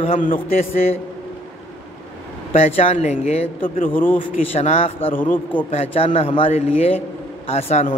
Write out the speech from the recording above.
हम नुक्ते से पहचान लेंगे तो फिर हुरूफ़ की शनाख्त और हुरूफ़ को पहचानना हमारे लिए आसान हो।